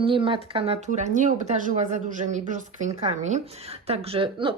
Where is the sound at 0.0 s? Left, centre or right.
Centre.